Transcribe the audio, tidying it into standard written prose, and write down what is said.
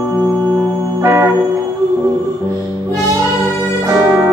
Where do